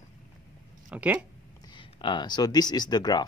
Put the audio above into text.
Okay? So this is the graph.